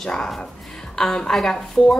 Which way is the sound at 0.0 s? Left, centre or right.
Centre.